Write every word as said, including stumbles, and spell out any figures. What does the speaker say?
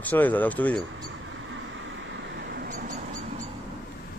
Přelejzat, já už to vidím.